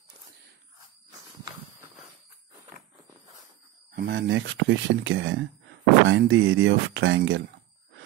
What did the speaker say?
हमारा next question क्या है, find the area of triangle.